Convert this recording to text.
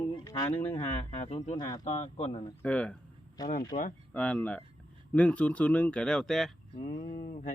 5115 5005 ต่อก้นนั่นน่ะ เออ ตอนนั้นตัว นั่นน่ะ 1001 ก็แล้วแต่ ให้